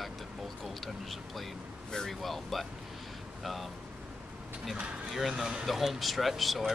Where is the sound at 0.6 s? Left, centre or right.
Centre.